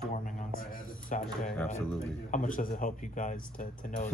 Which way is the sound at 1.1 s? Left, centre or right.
Left.